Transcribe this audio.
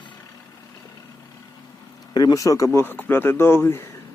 Ремішок або купляти довгий.